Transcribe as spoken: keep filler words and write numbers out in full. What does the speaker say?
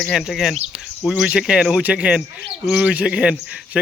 Shake hand, shake hand. อุ้ยอุ้ย shake hand. อุ้ย shake hand. อุ้ย shake hand.